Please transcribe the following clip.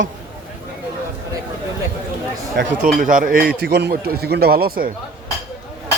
140। আর এই চিকনটা ভালো আছে?